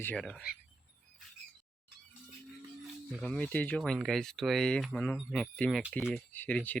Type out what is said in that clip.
હેડે. ગમે તે જો હોય ને ગાઈસ, તો એ મને મેકતી મેકતી શેરી શેરી.